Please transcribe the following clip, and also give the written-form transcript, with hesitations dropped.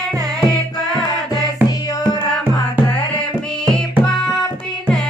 एकादशी ओ रामा धर्मी पापी ने।